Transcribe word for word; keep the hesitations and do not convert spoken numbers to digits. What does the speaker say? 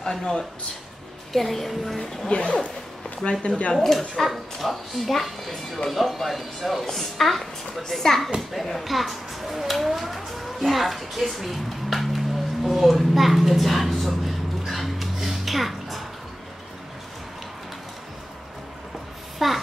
Are not. Getting it right. Yeah. Write them down. The Paw Patrol pups Da. can do a lot by themselves, At. but they're Sat. even better. Pat. You have to kiss me, or Bat. the dinosaur will come. Cat. Fat.